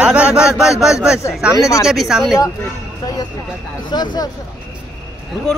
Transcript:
बस बस बस बस बस, सामने देखिए अभी सामने। रुको।